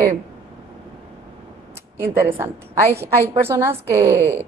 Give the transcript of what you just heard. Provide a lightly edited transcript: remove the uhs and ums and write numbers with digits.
Interesante. Hay personas que